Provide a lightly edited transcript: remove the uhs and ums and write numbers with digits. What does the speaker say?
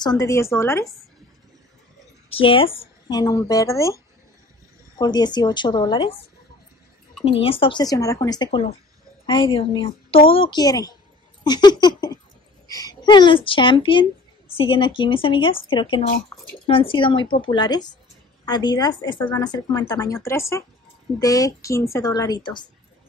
Son de 10 dólares. Guess en un verde por 18 dólares. Mi niña está obsesionada con este color. Ay, Dios mío, todo quiere. Los Champion siguen aquí, mis amigas. Creo que no han sido muy populares. Adidas, estas van a ser como en tamaño 13 de 15 dolaritos.